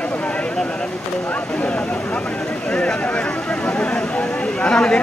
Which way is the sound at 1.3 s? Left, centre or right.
Left.